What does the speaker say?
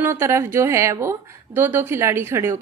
दोनों तरफ जो है वो दो दो खिलाड़ी खड़े हो।